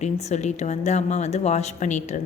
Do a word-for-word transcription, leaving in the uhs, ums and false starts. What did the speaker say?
அப்படின்னு சொல்லிட்டு வந்து அம்மா வந்து வாஷ் பண்ணிகிட்டு இருந்தாங்க.